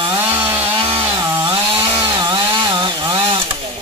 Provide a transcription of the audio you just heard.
(no speech)